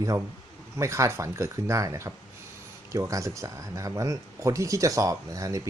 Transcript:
เราไม่คาดฝันเกิดขึ้นได้นะครับ เกี่ยวกับการศึกษานะครับงั้นคนที่คิดจะสอบนะฮะในปี